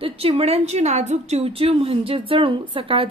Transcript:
तर चिमण्यांची नाजूक चिवचिव म्हणजे जणू सकाळ.